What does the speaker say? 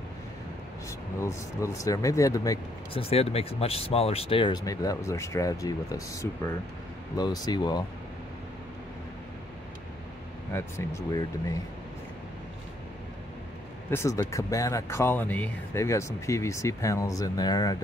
Little stair. Maybe they had to make, since they had to make much smaller stairs, maybe that was their strategy with a super low seawall. That seems weird to me. This is the Cabana Colony. They've got some PVC panels in there.